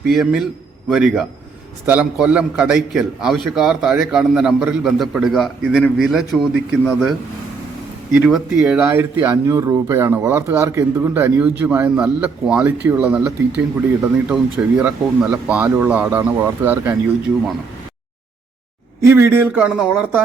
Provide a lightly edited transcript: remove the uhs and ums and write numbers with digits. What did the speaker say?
PM വരിക. സ്ഥലം കൊല്ലം കടയ്ക്കൽ. ആവശ്യക്കാർ താഴെ കാണുന്ന നമ്പറിൽ ബന്ധപ്പെടുക. ഇതിന് വില ചോദിക്കുന്നത് 27,500 രൂപയാണ്. വളർത്തുകാർക്ക് എന്തുകൊണ്ട് അനുയോജ്യമായ നല്ല ക്വാളിറ്റിയുള്ള, നല്ല തീറ്റയും കൂടി ഇടനീട്ടവും ചെവിയിറക്കവും നല്ല പാലുള്ള ആടാണ്. വളർത്തുകാർക്ക് അനുയോജ്യവുമാണ്. ഈ വീഡിയോയിൽ കാണുന്ന വളർത്താൻ